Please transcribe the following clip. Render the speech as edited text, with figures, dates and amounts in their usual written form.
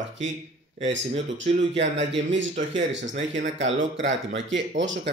παχύ σημείο του ξύλου για να γεμίζει το χέρι σας, να έχει ένα καλό κράτημα και όσο